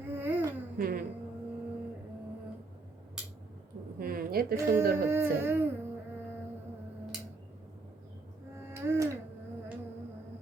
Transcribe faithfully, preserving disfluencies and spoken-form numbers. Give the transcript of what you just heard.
হুম হুম, এই তো সুন্দর হচ্ছে।